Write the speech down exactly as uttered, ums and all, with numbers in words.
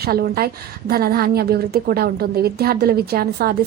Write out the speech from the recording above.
ఉంటాయి. ధనధాన్య అభివృద్ధి కూడా ఉంటుంది. విద్యార్థులు విజయాన్ని సాధిస్తారు.